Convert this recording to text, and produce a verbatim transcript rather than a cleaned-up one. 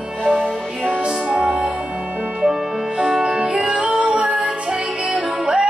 That you smiled and you were taken away.